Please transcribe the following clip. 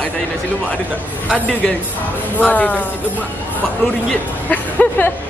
I tanya nasi lemak ada tak? Ada, guys. Ada nasi lemak RM40.